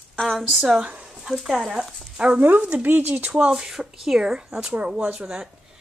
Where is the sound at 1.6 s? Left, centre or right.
Right.